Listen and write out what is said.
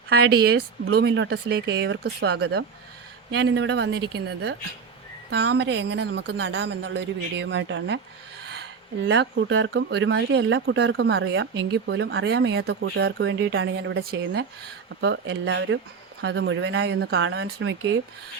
Hi dears, blooming ലോട്ടസിലേക്ക് ഏവർക്കും സ്വാഗതം. ഞാൻ ഇന്നിവിടെ വന്നിരിക്കുന്നത് താമര എങ്ങനെ നമുക്ക് നടാമെന്നുള്ളൊരു വീഡിയോയുമായിട്ടാണ്. എല്ലാ കൂട്ടുകാർക്കും ഒരുമാതിരി എല്ലാ കൂട്ടുകാർക്കും അറിയാം, എങ്കിൽ പോലും അറിയാൻ വയ്യാത്ത കൂട്ടുകാർക്ക് വേണ്ടിയിട്ടാണ് ഞാനിവിടെ ചെയ്യുന്നത്. അപ്പോൾ എല്ലാവരും അത് മുഴുവനായി ഒന്ന് കാണുവാൻ ശ്രമിക്കുകയും